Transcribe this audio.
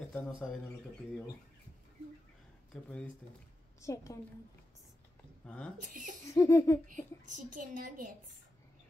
Esta no sabe ni lo que pidió. ¿Qué pediste? Chicken nuggets. ¿Ah? Chicken nuggets.